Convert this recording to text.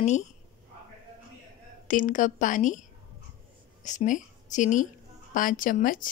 3 cup पानी, इसमें चीनी 5 चम्मच।